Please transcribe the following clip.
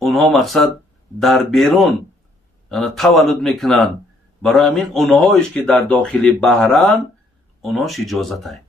Онҳо мақсад дар берун таваллуд мекунанд. Барои ҳамин онҳоеш ки дар дохили баҳранд, онҳош иҷозатай.